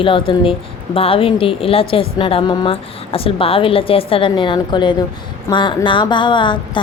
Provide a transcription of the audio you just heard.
అవుతుంది. బావేంటి ఇలా చేస్తున్నాడు అమ్మమ్మ, అసలు బావ ఇలా చేస్తాడని నేను అనుకోలేదు. నా బావ.